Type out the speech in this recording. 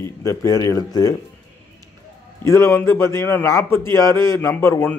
இந்த பேர் எழுத்து. இதில் வந்து பார்த்திங்கன்னா 46 நம்பர் 1.